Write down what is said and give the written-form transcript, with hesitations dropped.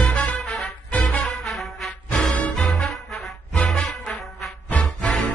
(no speech)